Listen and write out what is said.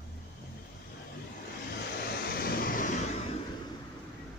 (no speech)